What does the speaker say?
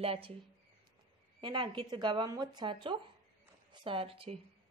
છે. એના ગીત ગાવામાં જ સાચો સાર છે.